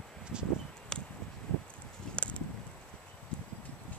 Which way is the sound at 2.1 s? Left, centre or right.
Left.